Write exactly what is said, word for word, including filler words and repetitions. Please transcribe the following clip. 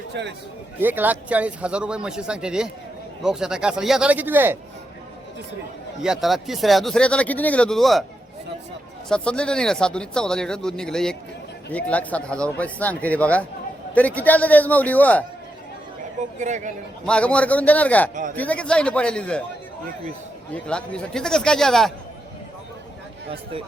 एक लाख चाळीस हजार रुपये म्हशी सांगते ती. बघू शकता कासाला. याताला किती वेळ? याताला तिसऱ्या. दुसऱ्या याताला किती निघलं दूध व? सात सात लिटर निघलं. सात दोन्ही चौदा लिटर दूध निघलं. एक एक लाख सात हजार रुपये सांगते ते बघा. तरी किती आलं द्यायचं माऊली व? मागं मोहर करून देणार का? तिचं किती जाईन पडेल तिचं? एकवीस. एक लाख वीस. तिचं कसं काय जादा? असते.